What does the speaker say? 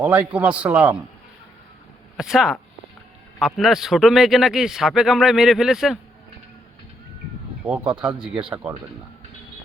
ওয়ালাইকুম আসসালাম। আচ্ছা, আপনার ছোট মেয়েকে নাকি সাপে কামড়ায় মেরে ফেলেছে? ও কথা জিজ্ঞাসা করবেন না।